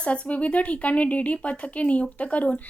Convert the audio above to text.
तसंच विविध ठिकाणी डीडी पथके नियुक्त करून.